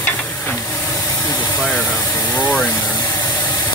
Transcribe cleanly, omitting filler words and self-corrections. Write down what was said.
You can see the firehouse roaring there.